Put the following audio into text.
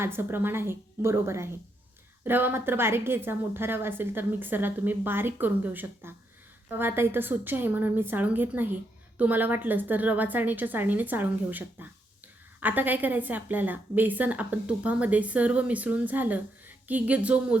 माझं प्रमाण आहे बरोबर आहे. रवा मात्र बारीक घ्यायचा, मोठा रवा असेल तर मिक्सरला तुम्ही बारीक करून घेऊ शकता. रवा आता इथं स्वच्छ आहे म्हणून मी चाळून घेत नाही. तुम्हाला वाटलंच तर रवा चाळणीच्या चाळणीने चाळून घेऊ शकता. आता काय करायचं आहे आपल्याला, बेसन आपण तुपामध्ये सर्व मिसळून झालं की जो.